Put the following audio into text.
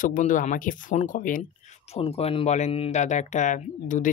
দর্শক বন্ধু আমাকে ফোন করেন, বলেন দাদা একটা দুধের।